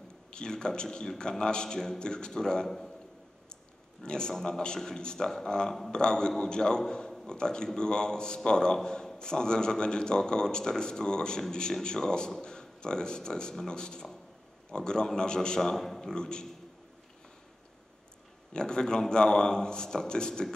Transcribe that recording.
Kilka czy kilkanaście tych, które nie są na naszych listach, a brały udział, bo takich było sporo. Sądzę, że będzie to około 480 osób. To jest mnóstwo. Ogromna rzesza ludzi. Jak wyglądała statystyka?